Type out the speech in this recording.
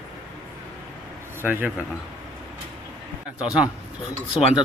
三鲜粉啊，早上吃完再。